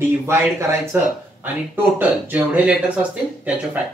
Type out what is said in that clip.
Divide करायचं आणि total जेवढे लेटर्स असतील त्याचे फॅक्टर.